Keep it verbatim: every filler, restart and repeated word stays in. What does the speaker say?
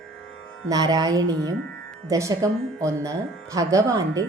നാരായണീയം ദശകം ഒന്ന്, ഭഗവാന്റെ.